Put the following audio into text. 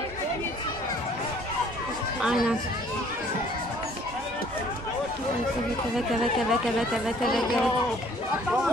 Aynen. Evet.